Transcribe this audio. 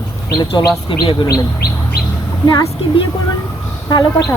তাহলে চলো আজকে বিয়ে করে লাই। আপনি আজকে বিয়ে করবেন, ভালো কথা।